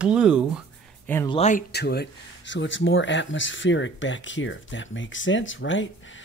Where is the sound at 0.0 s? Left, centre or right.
Centre.